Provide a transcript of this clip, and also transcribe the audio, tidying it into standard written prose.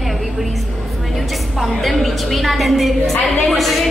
Everybody's nose. When you just pump them beach mein and then they And then push.